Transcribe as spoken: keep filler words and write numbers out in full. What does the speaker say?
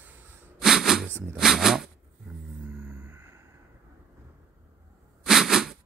알겠습니다. 음.